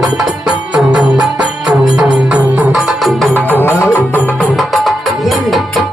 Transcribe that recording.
ఏమి?